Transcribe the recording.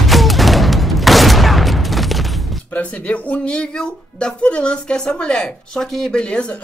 Pra você ver o nível da fudelância que é essa mulher. Só que, beleza,